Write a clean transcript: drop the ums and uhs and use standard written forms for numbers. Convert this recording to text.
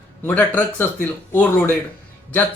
मोठ्या ट्रक्स असतील ओव्हरलोडेड, ज्या.